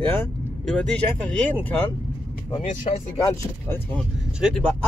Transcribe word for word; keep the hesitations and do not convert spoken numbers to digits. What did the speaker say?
Ja, über die ich einfach reden kann. Bei mir ist scheißegal, ich, Alter, ich rede über